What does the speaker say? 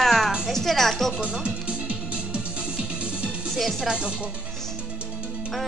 Este era Toko, ¿no? Sí, este era Toko.